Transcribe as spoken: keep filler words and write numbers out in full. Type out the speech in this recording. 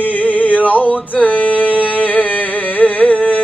רעותי.